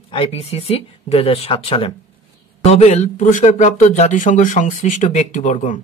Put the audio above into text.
IPCC 2007 সালে। Nobel পুরস্কারপ্রাপ্ত জাতিসংঘ সংশ্লিষ্ট ব্যক্তিবর্গ।